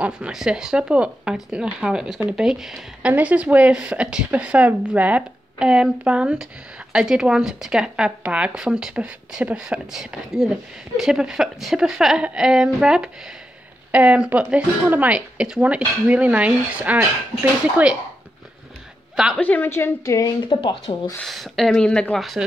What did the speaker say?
One for my sister, but I didn't know how it was going to be. And this is with a Tipifer Reb brand. I did want to get a bag from Tipifer Reb, but this is one of my, it's really nice. Basically, that was Imogen doing the bottles, I mean the glasses.